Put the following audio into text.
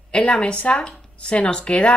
En la mesa se nos queda.